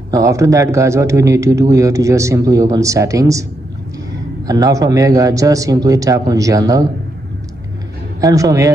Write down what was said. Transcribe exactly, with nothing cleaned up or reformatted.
Now after that guys, what we need to do, you have to just simply open settings, and now from here guys, just simply tap on general, and from here.